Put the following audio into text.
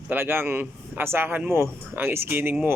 Talagang asahan mo ang skinning mo.